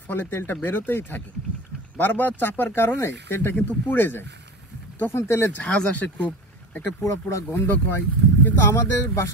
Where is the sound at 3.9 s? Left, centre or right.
Left.